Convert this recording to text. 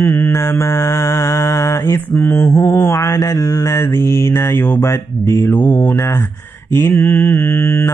إثمه على الذين يبدلونه إن.